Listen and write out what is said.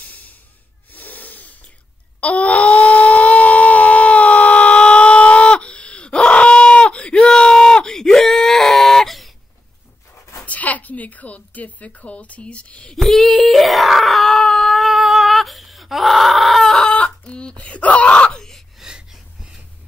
Oh! Oh! Yeah! Yeah! Technical difficulties. Yeah! Ah! Ah!